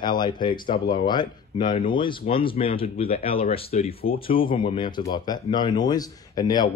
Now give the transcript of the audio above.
LAPX 008, no noise. One's mounted with a LRS34. Two of them were mounted like that, no noise. And now